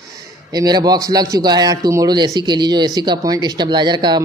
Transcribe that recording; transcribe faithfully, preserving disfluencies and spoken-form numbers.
ये मेरा बॉक्स लग चुका है यहाँ to module AC के लिए, जो एसी का पॉइंट स्टेबलाइजर का।